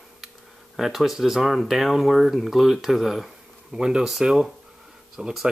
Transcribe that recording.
I twisted his arm downward and glued it to the windowsill, so it looks like